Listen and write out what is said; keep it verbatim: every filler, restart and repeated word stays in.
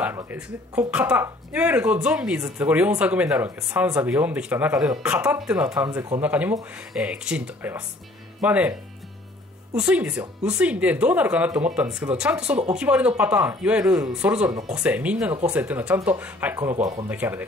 あるわけですね。こう型。いわゆるこうゾンビーズってこれよんさくめになるわけです。さんさく読んできた中での型っていうのは完全にこの中にも、えー、きちんとあります。まあね、薄いんですよ。薄いんでどうなるかなって思ったんですけど、ちゃんとそのお決まりのパターン、いわゆるそれぞれの個性、みんなの個性っていうのはちゃんと、はい、この子はこんなキャラで、